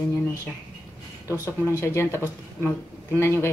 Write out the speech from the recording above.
Ganyan lang siya. Tusok mo lang siya dyan. Tapos tingnan nyo guys.